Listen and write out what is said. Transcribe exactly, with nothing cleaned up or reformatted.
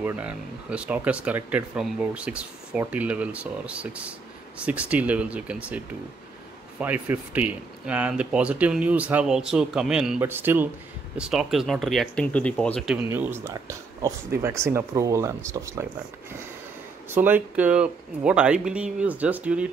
And the stock has corrected from about six forty levels or six sixty levels, you can say, to five fifty. And the positive news have also come in, but still the stock is not reacting to the positive news that of the vaccine approval and stuff like that. So like uh, what I believe is just you need